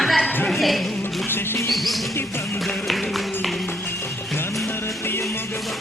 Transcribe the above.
ಸರಿ.